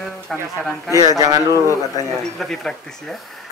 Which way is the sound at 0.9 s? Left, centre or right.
Left.